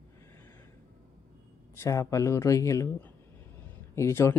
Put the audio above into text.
చేపలు, రొయ్యలు ఇవి చూడండి.